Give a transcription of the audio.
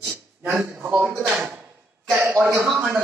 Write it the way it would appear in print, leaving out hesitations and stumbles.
ध्यान दीजिए, हम अभी बताए हैं और यहाँ।